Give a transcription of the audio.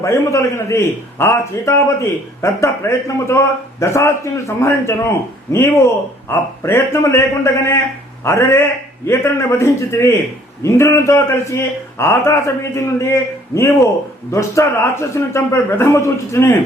భయము తొలగినది. ఆ సీతాపతి పెద్ద ప్రయత్నముతో దశాస్యుని సంహరించను. నీవు ఆ ప్రయత్నము లేకుండగానే అరరే ఈతని వధించితివి. ఇంద్రునితో కలిసి ఆకాశ వీధి నుండి నీవు దుష్ట రాక్షసుని చంపే విధము చూచితిని.